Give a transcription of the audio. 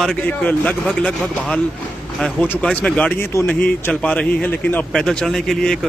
मार्ग एक लगभग बहाल हो चुका है। इसमें गाड़ियां तो नहीं चल पा रही हैं, लेकिन अब पैदल चलने के लिए एक।